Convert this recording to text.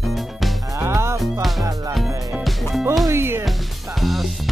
Napakalaki. Uy, ang taas.